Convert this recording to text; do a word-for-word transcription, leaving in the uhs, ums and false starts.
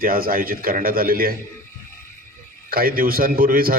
ती आज आयोजित करण्यात आलेली आहे. काही दिवसांपूर्वीच हा.